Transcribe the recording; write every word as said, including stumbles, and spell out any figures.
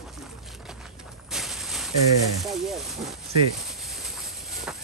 Eh, sì.